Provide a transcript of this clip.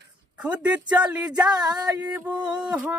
खुद चली जाइबू।